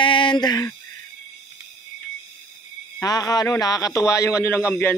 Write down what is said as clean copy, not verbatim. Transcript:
And nakakatuwa yung ano ng ambience.